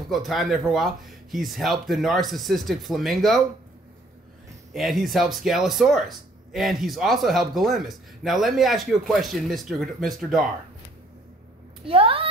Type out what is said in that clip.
Difficult time there for a while. He's helped the narcissistic flamingo, and he's helped Scaleosaurus, and he's also helped Galimus. Now let me ask you a question, Mr. Dar. Yeah.